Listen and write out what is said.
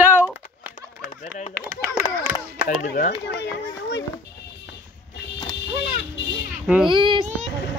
যাও। হুম।